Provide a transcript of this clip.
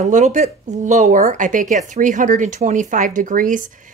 A little bit lower. I bake at 325 degrees.